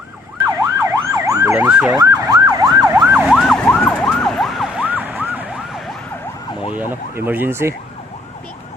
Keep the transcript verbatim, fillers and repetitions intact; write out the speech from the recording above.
Ambulansya oh. May ano, emergency.